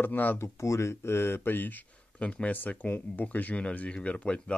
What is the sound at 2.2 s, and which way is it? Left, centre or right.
Speech, left.